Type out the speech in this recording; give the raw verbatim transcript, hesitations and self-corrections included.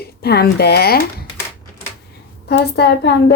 Pembe. Pastel pembe.